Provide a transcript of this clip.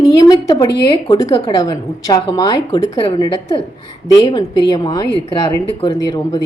நியமித்தபடியே கொடுக்க கடவன். உற்சாகமாய் கொடுக்கிறவனிடத்தில் தேவன் பிரியமாய் இருக்கிறார். 2 கொரிந்தியர் 9.